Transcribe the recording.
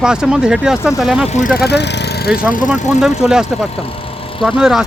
পাশের মধ্যে হেঁটে আসতাম তাহলে আমরা 20 টাকাতে এই সংক্রমণ পর্যন্ত আমি চলে আসতে পারতাম। তো আপনাদের রাস্তা।